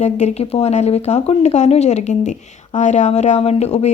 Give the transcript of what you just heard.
దగ్గరికి పోనలవి కాకుండాను జరిగింది. ఆ రామరావణుడు ఉభయ.